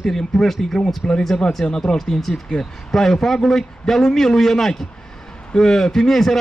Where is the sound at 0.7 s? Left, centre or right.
Left.